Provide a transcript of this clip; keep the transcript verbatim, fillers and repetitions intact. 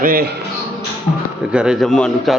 હવે ઘરે જમવાનું ચાલુ.